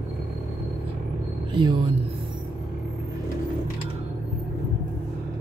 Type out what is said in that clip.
Ayun.